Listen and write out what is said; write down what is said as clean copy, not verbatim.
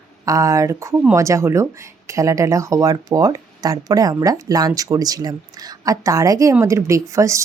আর খুব মজা হলো। খেলা টেলা হওয়ার পর তারপরে আমরা লাঞ্চ করেছিলাম। আর তার আগে আমাদের ব্রেকফাস্ট।